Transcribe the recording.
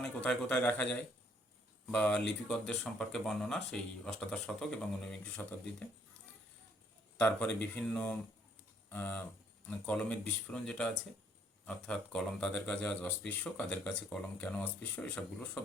কোথায় কোথায় দেখা যায় বা লিপিকরদের সম্পর্কে বর্ণনা সেই অষ্টাদশ শতক এবং ঊনবিংশ শতাব্দীতে। তারপরে বিভিন্ন কলমের বিস্ফোরণ যেটা আছে, অর্থাৎ কলম তাদের কাছে আজ অস্পৃশ্য, কাদের কাছে কলম কেন অস্পৃশ্য, এসবগুলো সব।